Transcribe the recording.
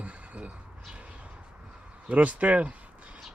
Росте.